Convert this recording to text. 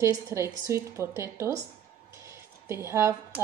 Taste like sweet potatoes. They have